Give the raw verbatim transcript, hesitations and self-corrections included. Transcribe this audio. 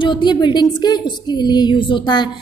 जो होती है बिल्डिंग्स के, उसके लिए यूज होता है।